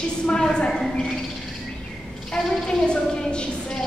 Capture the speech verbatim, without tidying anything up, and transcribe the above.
She smiles at me. Everything is okay, she says.